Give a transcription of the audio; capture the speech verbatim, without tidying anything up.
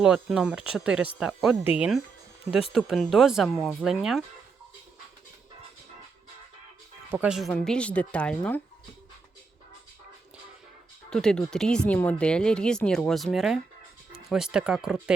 Лот номер чотириста один, доступен до замовлення. Покажу вам більш детально. Тут йдуть різні моделі, різні розміри. Ось така круте.